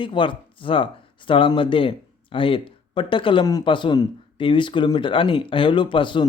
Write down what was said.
वारसा स्थळामध्ये आहेत. पट्टकलमपासून 23 किलोमीटर आणि अहेलोपासून.